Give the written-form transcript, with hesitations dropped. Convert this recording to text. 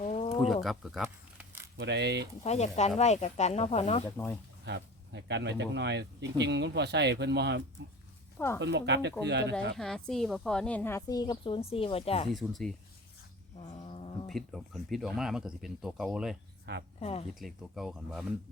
ผู้จะกลับก็กลับ บ่ได้ พระอยากกันไว้กับกันเนาะพ่อเนาะ จักหน่อย ครับให้กันไว้จักหน่อย จริงๆคุณพ่อใช่เพิ่นบ่ พ่อ เพิ่นบ่กลับจักเทื่อนะครับ 54บ่พ่อเน้น54กับ04บ่จ้ะ 404 อ๋อ คันพิษออกมามันก็สิเป็นตัวเก่าเลย ครับ ค่ะ พิษเลขตัวเก่าคันว่ามัน